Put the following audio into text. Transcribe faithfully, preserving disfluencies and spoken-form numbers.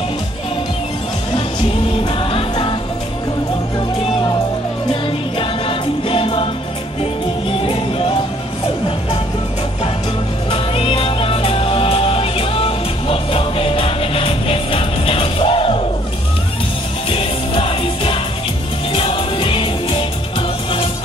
待ちに待ったこの時を何が何でも手に入れよう。高く高く舞い上がろうよ。求められない。 This body's got no limit.